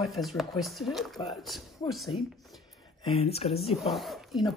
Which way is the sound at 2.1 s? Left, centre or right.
Left.